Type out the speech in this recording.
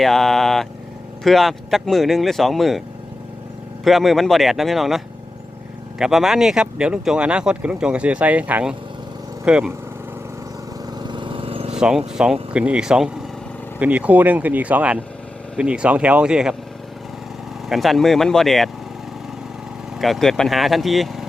เพื่อจักมือหนึ่งหรือสองมือ เพื่อมือมันบ่แดดนะพี่น้องเนาะ กับประมาณนี้ครับเดี๋ยวลุงจงอนาคตคือลุงจงก็สิใส่ถัง เพิ่ม สองขึ้นอีกสอง ขึ้นอีกคู่หนึ่งขึ้นอีกสองอัน ขึ้นอีกสองแถวสิครับ กันสั้นมือมันบ่แดด ก็เกิดปัญหาทันที